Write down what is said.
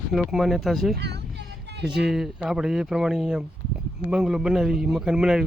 લોકમાન્યતા છે કે જે આપણે એ પ્રમાણે અહીંયા બંગલો બનાવી, મકાન બનાવી.